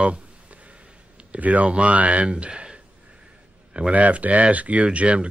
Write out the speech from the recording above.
If you don't mind, I'm going to have to ask you, Jim, to